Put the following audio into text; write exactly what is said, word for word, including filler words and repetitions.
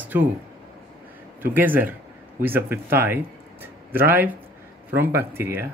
two together with a peptide derived from bacteria.